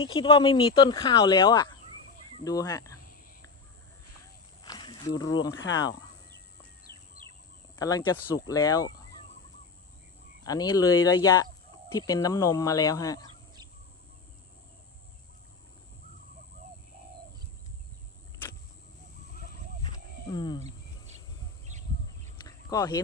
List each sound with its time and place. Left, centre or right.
0.0 s speech: centre
4.6 s wild animals: centre
5.5 s speech: left
7.8 s speech: centre
10.4 s speech: centre
19.8 s wild animals: centre
22.4 s a sound: centre